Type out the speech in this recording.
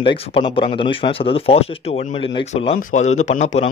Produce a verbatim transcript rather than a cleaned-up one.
Likes பண்ண போகிறாங்க Dhanush fans. அதாவது fastest one million likes சொல்லலாம். ஸோ அதை வந்து பண்ண போகிறாங்க.